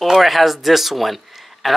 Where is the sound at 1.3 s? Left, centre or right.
Centre.